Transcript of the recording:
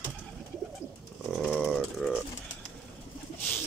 और।